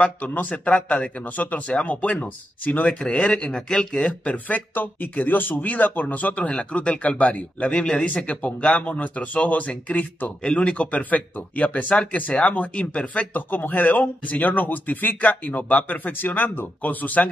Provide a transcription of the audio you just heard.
Pacto no se trata de que nosotros seamos buenos, sino de creer en aquel que es perfecto y que dio su vida por nosotros en la cruz del Calvario. La Biblia dice que pongamos nuestros ojos en Cristo, el único perfecto. Y a pesar que seamos imperfectos como Gedeón, el Señor nos justifica y nos va perfeccionando. Con su sangre.